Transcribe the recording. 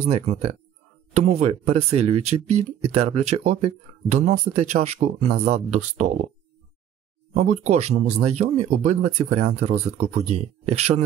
Зникнути. Тому ви, пересилюючи біль і терплячи опік, доносите чашку назад до столу. Мабуть, кожному знайомі обидва ці варіанти розвитку подій. Якщо не